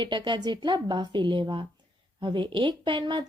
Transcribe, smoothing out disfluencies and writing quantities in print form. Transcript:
ટકા જેટલા બાફી લેવા. હવે એક પેનમાં